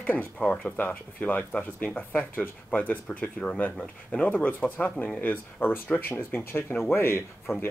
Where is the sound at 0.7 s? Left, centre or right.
Left.